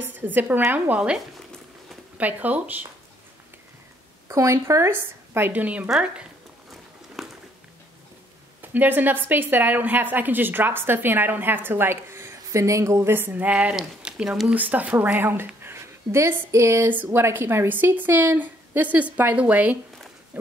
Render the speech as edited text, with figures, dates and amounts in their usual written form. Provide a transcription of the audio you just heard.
Zip around wallet by Coach. Coin purse by Dooney & Bourke. And there's enough space that I don't have to, I can just drop stuff in. I don't have to like finagle this and that and, you know, move stuff around. This is what I keep my receipts in. This is, by the way,